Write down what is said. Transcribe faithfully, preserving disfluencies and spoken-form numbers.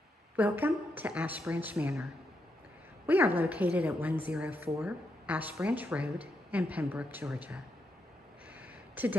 Welcome to Ash Branch Manor. We are located at one zero four Ash Branch Road in Pembroke, Georgia. Today,